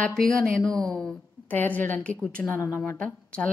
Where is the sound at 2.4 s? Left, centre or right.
Left.